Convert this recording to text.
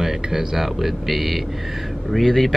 Because that would be really bad.